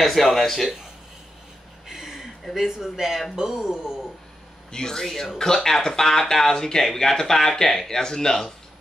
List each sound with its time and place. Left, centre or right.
0.0 s a man's voice: centre
1.9 s a sound: centre
2.5 s speech: centre
4.6 s speech: centre